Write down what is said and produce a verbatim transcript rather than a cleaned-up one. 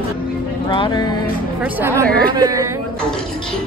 Rotter. First time on Rotter.